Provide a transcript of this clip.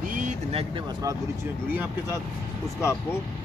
Negative असरात, बुरी चीज़ें जुड़ी हैं आपके साथ, उसका आपको।